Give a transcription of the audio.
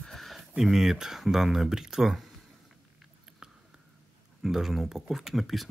Имеет данная бритва. Даже на упаковке написано.